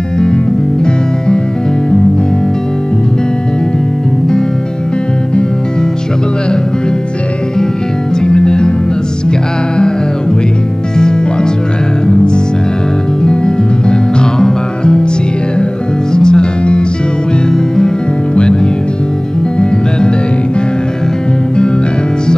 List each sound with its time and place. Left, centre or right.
8.2 s music: left
11.0 s music: centre
14.4 s music: left
16.1 s music: centre